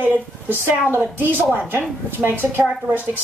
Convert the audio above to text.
The sound of a diesel engine, which makes a characteristic.